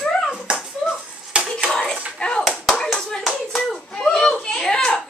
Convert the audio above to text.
He got it out. Cardinals win game 2. Are you okay? Yeah.